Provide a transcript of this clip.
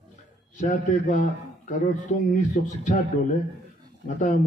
ཤ་ཏེ་ཀ་ཀ་རོར་2000 ཙོགས་ཤིག་ཆ་འགྲོ་ལེ། ང་ཏང་